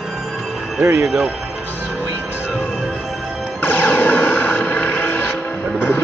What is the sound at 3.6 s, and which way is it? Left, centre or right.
Music, left.